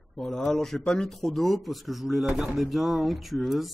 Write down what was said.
Voilà, alors j'ai pas mis trop d'eau parce que je voulais la garder bien onctueuse.